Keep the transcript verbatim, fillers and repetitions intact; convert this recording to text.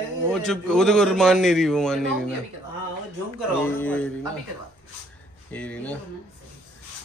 वो चुप, वो देखो मान नहीं रही, वो मान नहीं रही ना। हाँ, वो जूम करो। ये रही ना, ये रही ना।